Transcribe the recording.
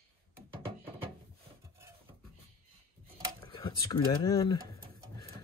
Let's screw that in.